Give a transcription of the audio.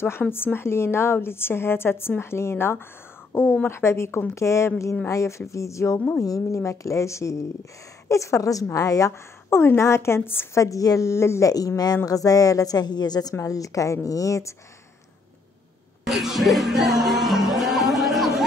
توحم تسمح لينا واللي تشهاتها تسمح لينا. ومرحبا بكم كاملين معايا في الفيديو. مهم اللي ما كلاش يتفرج معايا. وهنا كانت الصفة ديال لاله ايمان غزاله حتى هي جات مع الكانيت.